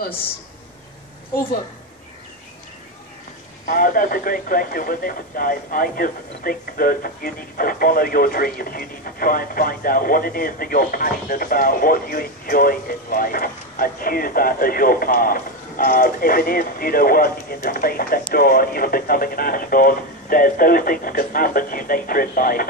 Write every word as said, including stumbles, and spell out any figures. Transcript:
Us. Over. Uh, that's a great question. Well, listen, guys, I just think that you need to follow your dreams. You need to try and find out what it is that you're passionate about, what you enjoy in life, and choose that as your path. Um, if it is, you know, working in the space sector or even becoming an astronaut, then those things can happen to you later in life.